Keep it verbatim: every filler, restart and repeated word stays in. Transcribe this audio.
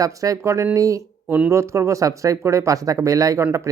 Subscribe করেননি, অনুরোধ করব সাবস্ক্রাইব করে পাশে থাকা বেল আইকনটা।